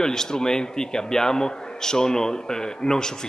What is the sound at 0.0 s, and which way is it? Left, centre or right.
A man's voice, centre.